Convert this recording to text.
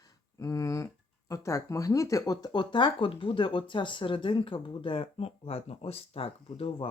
Отак, магніти, отак от буде, оця серединка буде, ну, ладно, ось так буде овал.